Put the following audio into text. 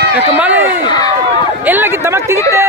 Ya, kembali. Ini lagi tamakki gitte.